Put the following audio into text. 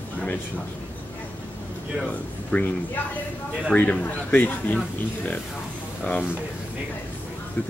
You mentioned bringing freedom of speech to the internet.